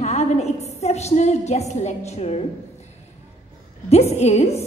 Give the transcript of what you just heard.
Have an exceptional guest lecturer. This is